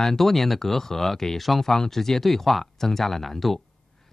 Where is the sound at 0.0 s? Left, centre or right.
Centre.